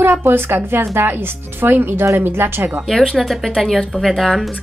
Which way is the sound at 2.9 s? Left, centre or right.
Centre.